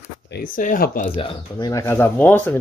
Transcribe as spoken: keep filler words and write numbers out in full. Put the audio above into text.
É isso aí, rapaziada. Também na Casa Monstra.